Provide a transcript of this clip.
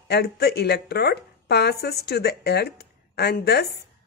Earth electrode passes to the earth and thus